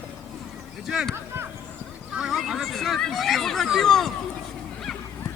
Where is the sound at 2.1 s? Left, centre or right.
Centre.